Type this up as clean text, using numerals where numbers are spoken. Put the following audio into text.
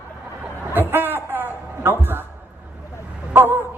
นกเหรอ โอ้